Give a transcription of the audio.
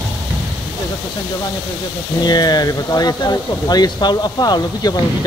Widzę, że to sędziowanie to jest jedno. Nie, wie pan, ale jest faul, a faul, no widział pan, widać.